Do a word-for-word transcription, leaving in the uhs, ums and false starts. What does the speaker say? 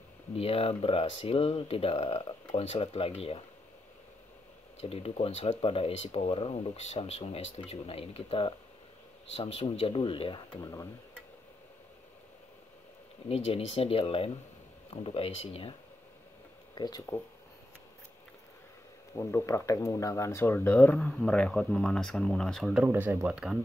Dia berhasil, tidak konslet lagi ya. Jadi itu konslet pada A C power untuk Samsung S tujuh. Nah, ini kita Samsung jadul ya teman-teman. Ini jenisnya dia lem untuk A C-nya. Oke, cukup. Untuk praktek menggunakan solder, merehot memanaskan menggunakan solder udah saya buatkan.